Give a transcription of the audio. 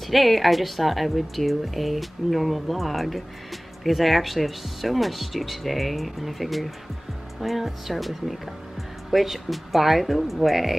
Today, I just thought I would do a normal vlog because I actually have so much to do today, and I figured, why not start with makeup? Which, by the way,